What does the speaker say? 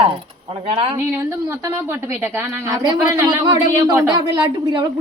உனக்கு வேணாம். நீ வந்து மொத்தமா போட்டு போயிட்டக்கா. நாங்க அதுக்கப்புறம் அப்படியே மொத்த மொத்தமா அப்படியே நல்லா உதிரியா போட்டோம். உண்டை உண்டை அப்படியே லட்டு பிடிக்கல. அப்படியே.